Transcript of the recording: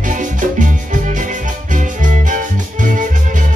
(no speech)